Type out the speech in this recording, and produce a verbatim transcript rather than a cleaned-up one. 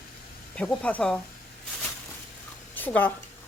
배고파서 추가.